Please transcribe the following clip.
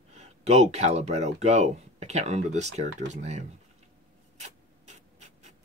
Go, Calibretto, go. I can't remember this character's name.